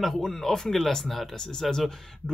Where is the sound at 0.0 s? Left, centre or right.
Centre.